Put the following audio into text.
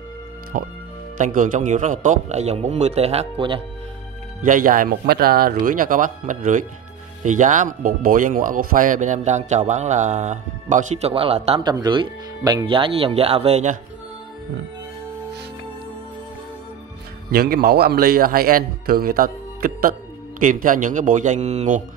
Tăng cường trong nhiều rất là tốt. Đây dòng 40TH của nha. Dây dài 1,5 m nha các bác, mét rưỡi. Thì giá một bộ dây nguồn Accuphase bên em đang chào bán là bao ship cho các bác là 850, bằng giá với dòng dây AV nha. Những cái mẫu âm ly high end thường người ta kích thích kèm theo những cái bộ dây nguồn.